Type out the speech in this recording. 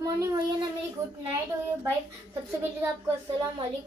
Morning हुई है ना मेरी गुड नाइट हुई है। बाय। सबसे पहले तो आपको अस्सलाम वालेकुम।